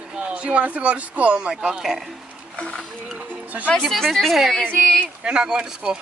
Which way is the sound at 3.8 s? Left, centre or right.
Centre.